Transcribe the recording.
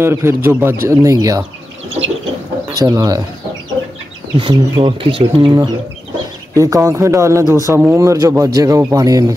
और फिर जो बच नहीं गया चला है। आँख छोटी। एक आंख में डालना, दूसरा मुंह में, और जो बचेगा वो पानी में।